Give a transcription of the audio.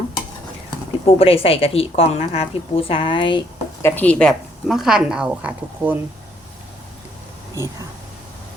พี่ปูไม่ได้ใส่กะทิกล่องนะคะ พี่ปูใช้กะทิแบบมะคั่นเอาค่ะ ทุกคน นี่ค่ะ